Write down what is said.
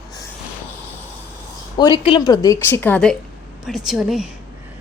ഒരിക്കലും പ്രതീക്ഷിക്കാതെ. പഠിച്ചോനെ.